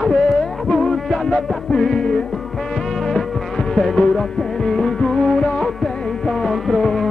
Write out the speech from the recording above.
Buscándote a ti, seguro que ninguno te encontró.